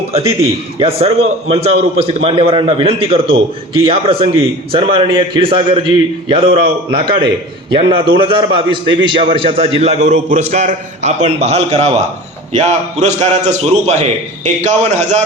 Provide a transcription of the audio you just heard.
अतिथी या सर्व मंचावर उपस्थित मान्यवरांना विनंती करतो की या प्रसंगी सन्माननीय क्षीरसागरजी यादवराव नाकाडे यांना 2022-23 या वर्षाचा जिल्हा गौरव पुरस्कार आपण बहाल करावा. या पुरस्काराचं स्वरूप आहे 51,000.